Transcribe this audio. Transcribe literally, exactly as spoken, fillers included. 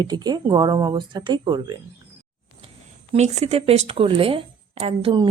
এটিকে গরম অবস্থাতেই করবেন। মিক্সিতে পেস্ট করলে একদম।